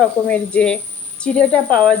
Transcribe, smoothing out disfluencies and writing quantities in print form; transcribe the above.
রকমের যে চিড়েটা পাওয়া।